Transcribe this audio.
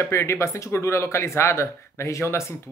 Perder bastante gordura localizada na região da cintura.